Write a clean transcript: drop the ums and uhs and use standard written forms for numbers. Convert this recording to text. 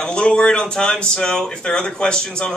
I'm a little worried on time, so if there are other questions on